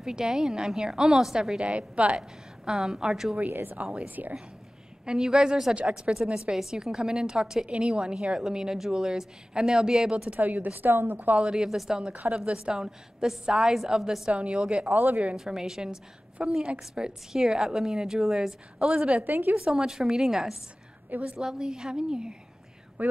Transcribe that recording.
Every day, and I'm here almost every day, but our jewelry is always here. And you guys are such experts in this space. You can come in and talk to anyone here at Lamina Jewelers, and they'll be able to tell you the stone, the quality of the stone, the cut of the stone, the size of the stone. You'll get all of your information from the experts here at Lamina Jewelers. Elizabeth, thank you so much for meeting us. It was lovely having you here.